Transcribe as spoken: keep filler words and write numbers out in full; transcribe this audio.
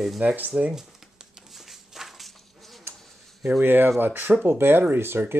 Okay, next thing. Here we have a triple battery circuit.